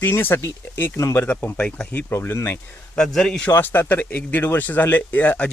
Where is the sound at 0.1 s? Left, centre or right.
Left.